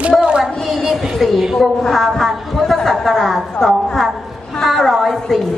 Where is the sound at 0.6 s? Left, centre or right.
Centre.